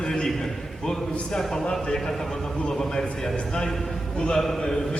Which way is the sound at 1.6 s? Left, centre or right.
Left.